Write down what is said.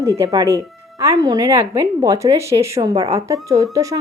দিতে পারে। আর মনে রাখবেন, বছরের শেষ সোমবার অর্থাৎ চৈত্র।